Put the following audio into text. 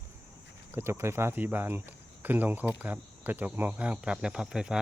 กระจกไฟฟ้าสีบานขึ้นลงครบครับ กระจกมองข้างปรับและพับไฟฟ้า